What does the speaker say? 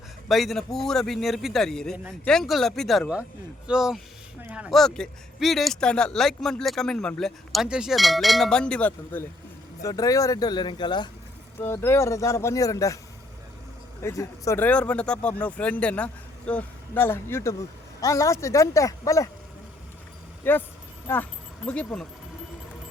ಬೈದಿನ ಪೂರ ಬಿನ್ನೇರು ಪಿದಾರಿಯರು, ಎಂಕುಲ್ಲ ಪಿದಾರ್ವ. So okay, video ಇಷ್ಟ ಅಂಡ ಲೈಕ್ ಮನ್ಪ್ಲೆ, ಕಮೆಂಟ್ ಮನ್ಪ್ಲೆ, ಅಂಚೆ ಶೇರ್ ಮನ್ಪ್ಲೆ. ಎನ್ನ ಬಂಡಿ ಬತ್ತಂತಲೇ. So driver ಎಡ್ಡೊಲ್ಲೆ ಎಂಕಲ. ಸೊ ಡ್ರೈವರ್ ದಾರ ಪನ್ನೀರುಂಡ. ಸೊ ಡ್ರೈವರ್ ಬಂಡ ತಪ್ಪ ನಾವು ಫ್ರೆಂಡ್ ಎನ್ನ. ಸೊ ದಾಲ ಯೂಟ್ಯೂಬ್. ಹಾಂ, ಲಾಸ್ಟ್ ಗಂಟೆ ಬಲೆ. ಎಸ್, ಹಾಂ, ಮುಗಿಪುನು.